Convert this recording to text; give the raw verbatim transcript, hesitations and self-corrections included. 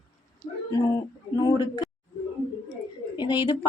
நூ நூறுக்கு இதை இது.